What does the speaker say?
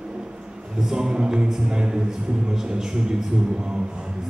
The song that I'm doing tonight is pretty much a tribute to our